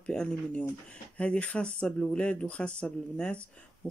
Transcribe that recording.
Aluminium. هذه خاصة بالولاد وخاصة بالبنات.